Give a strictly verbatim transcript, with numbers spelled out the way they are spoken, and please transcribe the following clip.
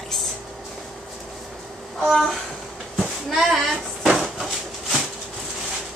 Nice. Uh, next.